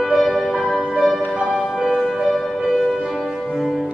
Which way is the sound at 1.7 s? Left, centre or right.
Centre.